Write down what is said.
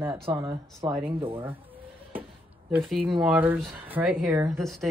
That's on a sliding door. Their feeding water's right here. This